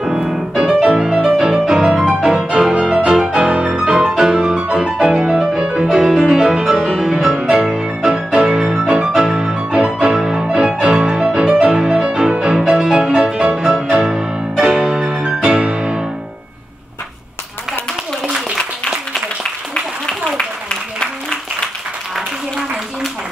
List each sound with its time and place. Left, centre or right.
0.0 s music: centre
3.4 s music: right
18.3 s a sound: centre